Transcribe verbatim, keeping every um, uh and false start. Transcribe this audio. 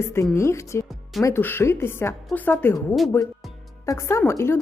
Нігті, метушитися, кусати губи. Так само і людина.